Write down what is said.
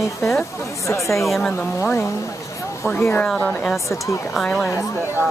5th, 6 a.m. in the morning. We're here out on Assateague Island.